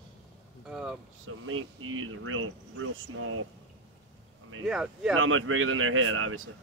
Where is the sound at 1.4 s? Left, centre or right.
Right.